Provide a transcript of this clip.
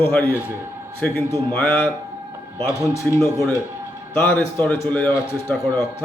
হারিয়েছে, সে কিন্তু মায়ার বাঁধন ছিন্ন করে তার স্তরে চলে যাওয়ার চেষ্টা করে। অর্থাৎ।